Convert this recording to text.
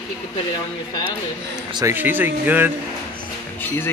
You can put it on your salad. See, she's eating good, and she's